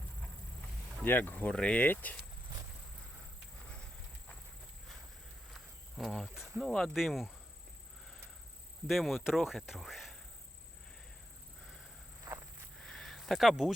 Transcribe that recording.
Як горить. От. Ну, а диму. Диму трохи-трохи. Така буча.